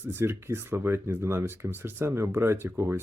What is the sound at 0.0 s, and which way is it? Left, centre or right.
Speech, right.